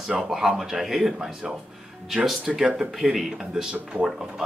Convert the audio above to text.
Or how much I hated myself, just to get the pity and the support of